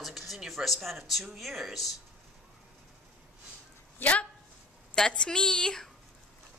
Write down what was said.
And continue for a span of 2 years. Yep, that's me.